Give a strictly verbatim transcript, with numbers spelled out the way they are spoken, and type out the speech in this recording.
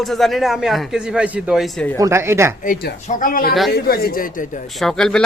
বলছে জানি না, আমি আট কেজি পাইছি দইছে। কোনটা এটা? এইটা। সকালবেলা। এইটা, এইটা, এইটা, এইটা। সকালবেলা।